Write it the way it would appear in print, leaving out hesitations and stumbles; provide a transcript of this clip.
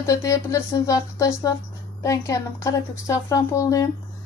De diyebilirsiniz arkadaşlar. Ben kendim Karabük Safranboluluyum.